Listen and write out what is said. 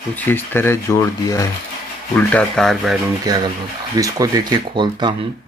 कुछ इस तरह जोड़ दिया है, उल्टा तार बैलून के अगल बगल। अब इसको देखिए खोलता हूँ।